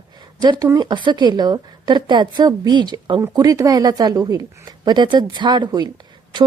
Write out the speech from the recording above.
जर तुम्ही असं केलं तर त्याचं बीज अंकुरित व्हायला चालू होईल व त्याचं झाड होईल.